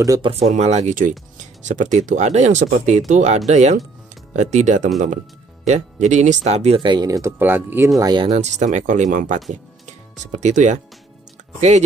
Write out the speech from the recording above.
Mode performa lagi cuy. Seperti itu. Ada yang seperti itu, ada yang tidak teman-teman ya. Jadi ini stabil kayaknya ini untuk plugin layanan sistem ekor 54 nya. Seperti itu ya. Oke.